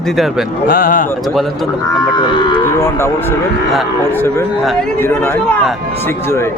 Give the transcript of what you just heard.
দিতে পারবেন? হ্যাঁ। আচ্ছা, বলেন তো নাম্বারটা বলেন। 0177 47 09 608।